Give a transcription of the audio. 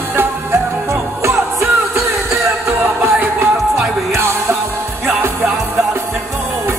ดำแอบมอง One two three เตรียมตัวไปว่าไฟไปยามดำยามยามดำเป็นโง่